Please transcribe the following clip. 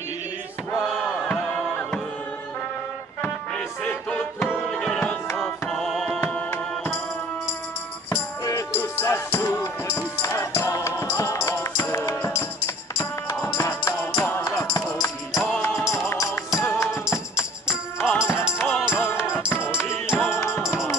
L'histoire, et c'est au tour de leurs enfants. Et tout ça souffre, tout ça danse, en attendant la Providence, en attendant la Providence.